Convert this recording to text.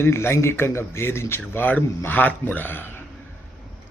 లైంగికంగా వేధించిన వాడు మహాత్ముడా?